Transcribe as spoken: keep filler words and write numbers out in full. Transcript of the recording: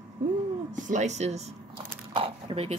Ooh, slices. Everybody gets.